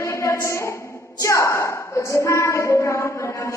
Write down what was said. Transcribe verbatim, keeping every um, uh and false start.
Letter છે ચ. તો જેમાં આપણે ગોળ રાઉન્ડ બનાવીશું.